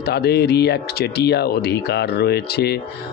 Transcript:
তাদেরই একচেটিয়া অধিকার রয়েছে।